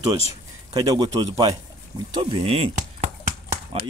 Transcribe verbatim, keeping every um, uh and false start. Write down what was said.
Gostoso. Cadê o gostoso do pai? Muito bem. Aí.